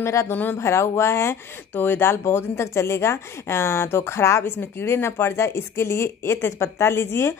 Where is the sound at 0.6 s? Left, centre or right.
Left.